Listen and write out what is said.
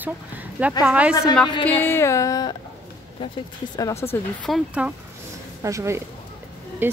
Là, pareil, c'est marqué Perfectrice. Alors ça, c'est du fond de teint. Là, je vais.